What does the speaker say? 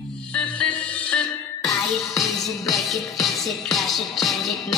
Buy it, use it, break it, fix it, trash it, change it.